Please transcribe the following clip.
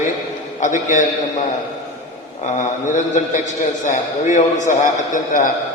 ಅದಕ್ಕೆ ನಮ್ಮ ನಿರಂಜನ್ ಟೆಕ್ಸ್ಟೈಲ್ಸ್ ರವಿ ಅವರು ಸಹ ಅತ್ಯಂತ.